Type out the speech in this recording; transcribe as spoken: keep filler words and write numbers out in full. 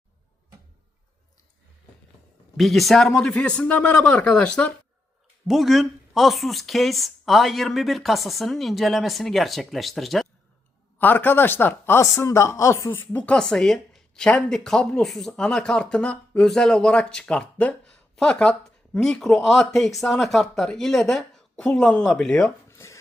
Bilgisayar modifiyesinde merhaba arkadaşlar. Bugün Asus Case A yirmi bir kasasının incelemesini gerçekleştireceğiz. Arkadaşlar, aslında Asus bu kasayı kendi kablosuz anakartına özel olarak çıkarttı. Fakat micro A T X anakartlar ile de kullanılabiliyor.